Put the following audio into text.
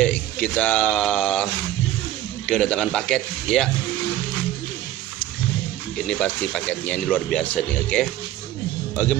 Kita kedatangan paket ya. Ini pasti paketnya ini luar biasa nih, oke. Oke.